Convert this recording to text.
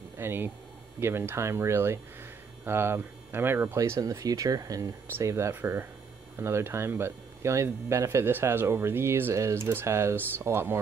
any given time, really. I might replace it in the future and save that for another time, but the only benefit this has over these is this has a lot more